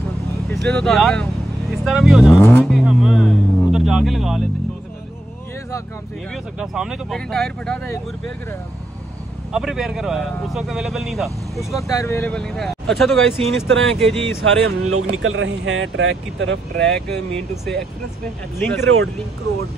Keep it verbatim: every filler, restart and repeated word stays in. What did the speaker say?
इसलिए तो यार इस तरह भी हो जाना कि हम उधर जाके लगा लेते शो से पहले। ये काम ये भी हो सकता है। सामने तो लेकिन टायर फटा था, एक रिपेयर कराया। अब रिपेयर करवाया, उस वक्त अवेलेबल नहीं था। उस वक्त टायर अवेलेबल नहीं था। अच्छा तो गाइस सीन इस तरह है कि जी सारे हम लोग निकल रहे हैं ट्रैक की तरफ। Track main to से एक्सप्रेस पे link road link road.